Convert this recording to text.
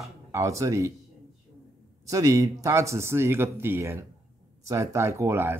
好，这里它只是一个点，再带过来。